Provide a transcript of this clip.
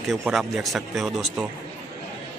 के ऊपर आप देख सकते हो दोस्तों।